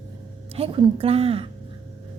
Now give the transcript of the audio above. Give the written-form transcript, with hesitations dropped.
ให้คุณกล้า